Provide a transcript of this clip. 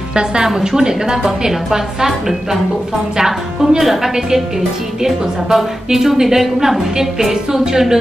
Ra xa một chút để các bác có thể là quan sát được toàn bộ form dáng cũng như là các cái thiết kế chi tiết của sản phẩm. Nhìn chung thì đây cũng là một cái thiết kế suông trơn đơn.